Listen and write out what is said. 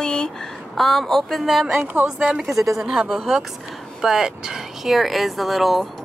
Open them and close them because it doesn't have the hooks, but here is the little